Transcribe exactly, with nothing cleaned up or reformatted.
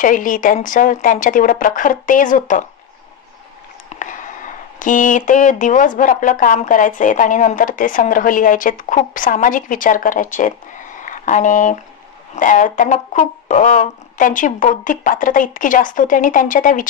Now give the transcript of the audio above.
शैली, त्यांचं त्यांच्यात एवढं प्रखर तेज होतं की ते दिवसभर आपलं काम करायचे आणि नंतर ते संग्रह लिहायचे, खूप सामाजिक विचार करायचे आणि त्या त्यांना खूप त्यांची बौद्धिक पात्रता इतकी जास्त होती आणि त्यांच्या त्या.